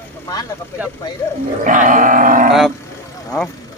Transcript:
ประมาณแล้วก็ไปเด้อ ครับ เอา